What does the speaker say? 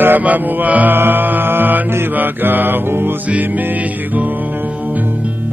Mu bandi bagahuza imihigo.